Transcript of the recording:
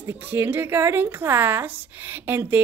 The kindergarten class, and they